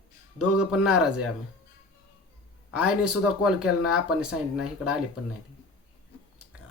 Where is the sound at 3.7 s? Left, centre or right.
Left.